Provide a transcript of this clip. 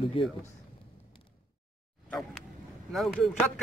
Na, uchat.